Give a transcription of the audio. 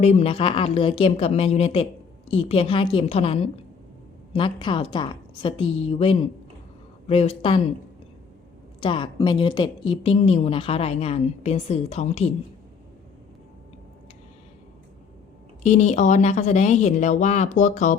ริมนะคะอาจเหลือเกมกับแมนยูไนเต็ดอีกเพียง 5 เกมเท่านั้น นักข่าวจากสตีเวน เรลสตัน จากแมนยูไนเต็ดอีฟนิ่งนิวนะคะรายงานเป็นสื่อท้องถิ่น อีนีออสนะคะแสดงให้เห็นแล้วว่าพวกเขา